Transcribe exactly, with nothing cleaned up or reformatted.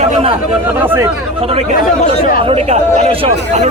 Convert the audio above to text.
না সতেরো আছে, সতেরো টাকা, সতেরোশো, আঠারো টাকা, আঠারোশো।